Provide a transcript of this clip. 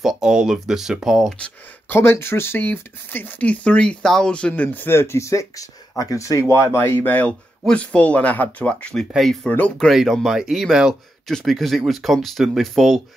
For all of the support. Comments received 53,036. I can see why my email was full and I had to actually pay for an upgrade on my email just because it was constantly full.